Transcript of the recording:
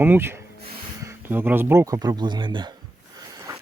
Тут якраз бровка приблизно йде.